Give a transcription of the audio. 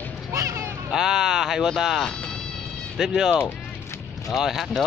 À, hay quá ta. Tiếp vô. Rồi hát nữa.